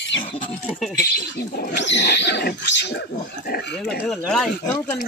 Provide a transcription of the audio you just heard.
देखो, देखो, लड़ाई क्यों करने?